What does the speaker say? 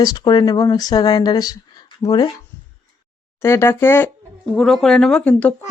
Paste করে নেব mixer গ্রাইন্ডারে ভরে। তো এটাকে গুঁড়ো করে নেব, কিন্তু।